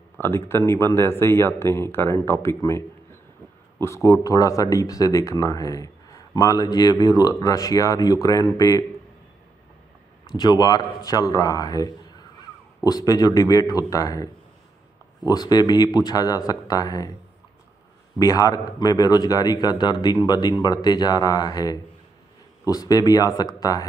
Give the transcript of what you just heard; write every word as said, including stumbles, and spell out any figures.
अधिकतर निबंध ऐसे ही आते हैं करंट टॉपिक में, उसको थोड़ा सा डीप से देखना है। मान लीजिए अभी रशिया और यूक्रेन पे जो वार चल रहा है उस पे जो डिबेट होता है उस पे भी पूछा जा सकता है। बिहार में बेरोजगारी का दर दिन ब दिन बढ़ते जा रहा है, उस पे भी आ सकता है।